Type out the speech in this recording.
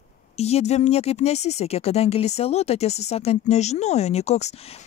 Jiedviem niekaip nesisekė, kadangi Lisė Lota, tiesą sakant, nežinojo, nei koks.